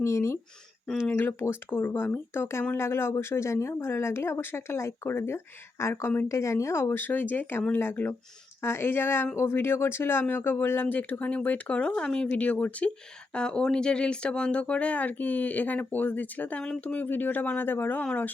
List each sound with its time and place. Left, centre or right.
0.0 s speech: left
1.0 s speech: left
6.2 s speech: left; by 18.3 s centre